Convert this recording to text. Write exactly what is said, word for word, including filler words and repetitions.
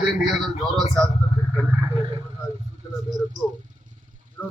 నియోజక గౌరవ శాసనసభ్యులు కందికుంట వెంకటప్రసాద్ సూచనల మేరకు. ఈరోజు.